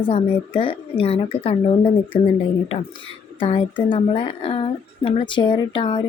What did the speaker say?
സമയത്ത് ഞാനൊക്കെ കണ്ടുകൊണ്ട് നിൽക്കുന്നുണ്ടായിരുന്നു കേട്ടോ. താഴത്ത് നമ്മളെ ചെയറിട്ട ആ ഒരു.